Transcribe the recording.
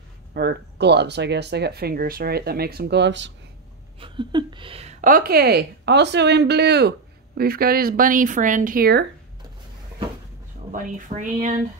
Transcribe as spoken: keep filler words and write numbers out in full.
Or gloves, I guess. They got fingers, right? That makes them gloves. Okay, also in blue, we've got his bunny friend here. So bunny friend.